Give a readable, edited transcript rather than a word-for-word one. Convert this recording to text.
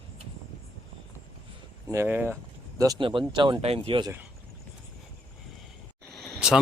ને 10:55 ટાઈમ થયો છે.